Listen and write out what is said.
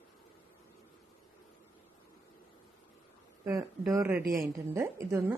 ഡോ ready ആയിട്ടുണ്ട്. ഇതൊന്ന്